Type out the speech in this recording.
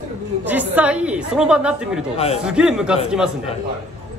実際その場になってみるとすげえムカつきますね。